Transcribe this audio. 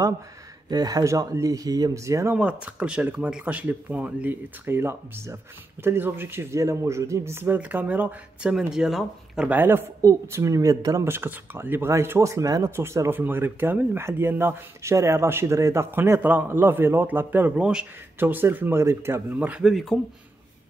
حاجة اللي هي مزيانه، ما تثقلش عليك، ما تلقاش les points اللي ثقيلة بزاف. حتى les objectifs ديالها موجودين. بالنسبة لهاد الكاميرا الثمن ديالها 4800 درهم باش كتبقى. اللي بغى يتواصل معنا، التوصيل في المغرب كامل. المحل ديالنا شارع رشيد رضا، قنيطره، La Villotte، La Perle Blanche، توصيل في المغرب كامل. مرحبا بكم.